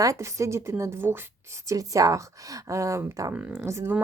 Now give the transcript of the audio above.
Знаєте, всидіти на двох стільцях, там, за двома.